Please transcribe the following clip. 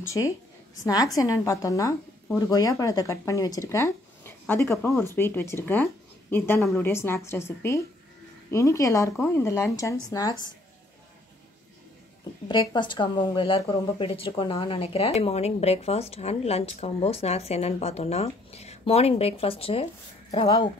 Snacks என்னென்னு பார்த்தோம்னா ஒரு கொய்யா பழத்தை கட் பண்ணி வச்சுருக்கேன். அதுக்கப்புறம் ஒரு ஸ்வீட் வச்சுருக்கேன். இதுதான் நம்மளுடைய ஸ்நாக்ஸ் ரெசிபி. இன்றைக்கி எல்லாருக்கும் இந்த lunch and snacks breakfast combo உங்கள் எல்லாருக்கும் ரொம்ப பிடிச்சிருக்கும் நான் நினைக்கிறேன். Morning breakfast and lunch combo snacks என்னென்னு பார்த்தோன்னா, மார்னிங் பிரேக்ஃபாஸ்ட்டு ரவா.